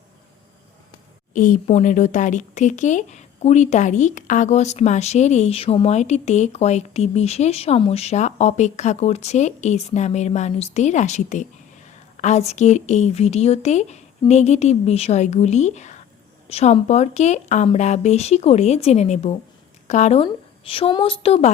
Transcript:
এই 15 তারিখ থেকে 20 তারিখ আগস্ট মাসের এই সময়টিতে কয়েকটি বিশেষ সমস্যা অপেক্ষা করছে এস নামের মানুষদের রাশিতে। আজকের এই ভিডিওতে নেগেটিভ বিষয়গুলি সম্পর্কে আমরা বেশি করে জেনে নেব, কারণ সমস্ত।